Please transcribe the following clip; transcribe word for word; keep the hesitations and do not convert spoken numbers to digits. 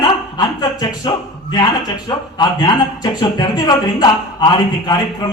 ಅಂತರ್ಚಕ್ಷು, ಜ್ಞಾನ ಚಕ್ಷು. ಆ ಜ್ಞಾನ ಚಕ್ಷು ತೆರೆದಿರೋದ್ರಿಂದ ಆ ರೀತಿ ಕಾರ್ಯಕ್ರಮ.